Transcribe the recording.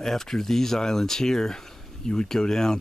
After these islands here, you would go down.